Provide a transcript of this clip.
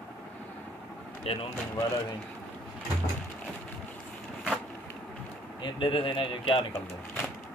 اے نون تے موبائل ہے سئیں۔ اے ݙیہدے سئیں نا، کیا نکلدے۔